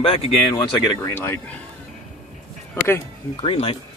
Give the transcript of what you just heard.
Back again once I get a green light. Okay, green light.